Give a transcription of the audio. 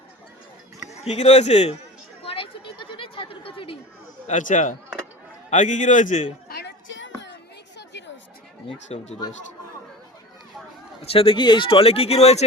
কি কি রয়েছে? কড়াইশুটি কচুরি, ছাতুর কচুরি। আচ্ছা, আর কি কি রয়েছে? আর হচ্ছে মিক্স সবজি রোস্ট। মিক্স সবজি রোস্ট। আচ্ছা, দেখি এই স্টলে কি কি রয়েছে।